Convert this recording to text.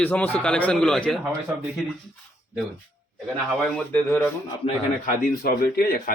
এই সমস্ত কালেকশনগুলো আছে। হাওয়াই সব দেখিয়ে দিচ্ছি, দেখুন এখানে হাওয়াইয়ের মধ্যে ধরে রাখুন আপনার এখানে খাদিম সবে, ঠিক আছে।